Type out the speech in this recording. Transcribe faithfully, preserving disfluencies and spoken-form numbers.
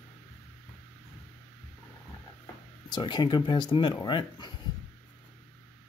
So it can't go past the middle, right?